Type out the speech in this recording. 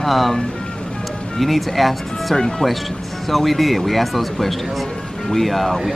You need to ask certain questions. So we did. We asked those questions. We